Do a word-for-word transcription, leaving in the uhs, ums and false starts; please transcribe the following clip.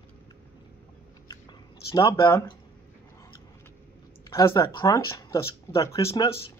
It's not bad. Has that crunch, that's that crispness.